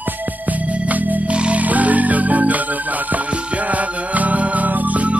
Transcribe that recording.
Birds of a feather flock together.